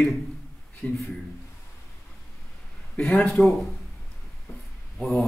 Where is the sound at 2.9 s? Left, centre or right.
Centre.